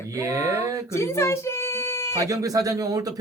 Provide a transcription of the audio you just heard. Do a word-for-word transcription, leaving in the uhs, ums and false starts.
예, 그리고 진선 씨. 박영배 사장님 오늘 또.